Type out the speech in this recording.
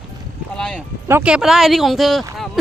อะไรอ่ะ เราเก็บได้นี่ของเธอ